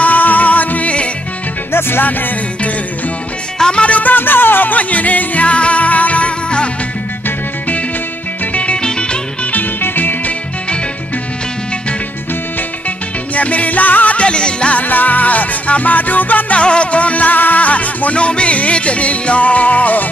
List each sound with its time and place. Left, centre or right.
0.0 s music: left
1.7 s music: left
2.0 s music: left
3.5 s music: centre
3.8 s music: left
4.1 s music: left
4.7 s music: left
7.2 s music: left
8.8 s music: left
9.5 s music: left
13.3 s music: left
14.1 s music: left
14.8 s music: left
16.5 s music: left